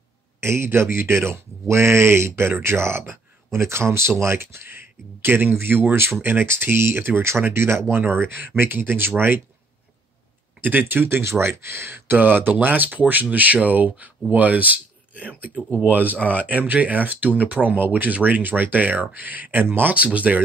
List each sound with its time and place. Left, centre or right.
0.4 s speech: right
10.6 s speech: right
19.9 s speech: right